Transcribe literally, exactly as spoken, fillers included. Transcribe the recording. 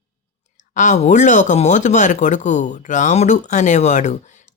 ఆ ఊళ్ళో ఒక మోతుబారి కొడుకు రాముడు అనేవాడు.